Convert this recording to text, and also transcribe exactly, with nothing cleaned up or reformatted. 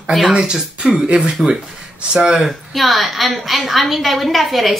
Yeah. And then there's just poo everywhere. So Yeah, um, and I mean, they wouldn't have.